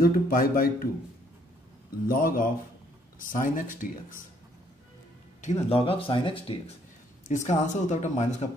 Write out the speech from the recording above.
To pi by 2 log of sin x dx, ठीक है ना, log of sin x dx। इसका answer होता है बेटा माइनस का।